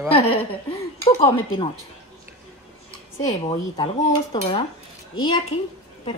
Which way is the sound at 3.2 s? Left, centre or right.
Centre.